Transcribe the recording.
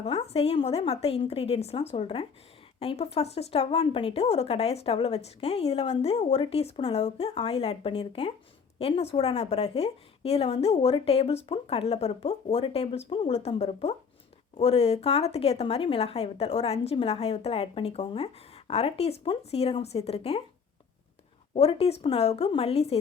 செய்யும் போதே மற்ற இன்க்ரீடியன்ட்ஸ்லாம் சொல்கிறேன். இப்போ first stove on பண்ணிவிட்டு ஒரு கடாயை ஸ்டவ்வில் வச்சுருக்கேன். இதில் வந்து 1 டீஸ்பூன் அளவுக்கு ஆயில் ஆட் பண்ணியிருக்கேன். எண்ணெய் சூடான பிறகு இதில் வந்து 1 டேபிள் ஸ்பூன் கடலைப்பருப்பு, 1 டேபிள் ஸ்பூன் உளுத்தம்பருப்பு, ஒரு காரத்துக்கு ஏற்ற மாதிரி மிளகாய் வத்தல் ஒரு 5 மிளகாய் வத்தல் ஆட் பண்ணிக்கோங்க. அரை டீஸ்பூன் சீரகம் சேர்த்துருக்கேன். 1 டீஸ்பூன் அளவுக்கு மல்லி.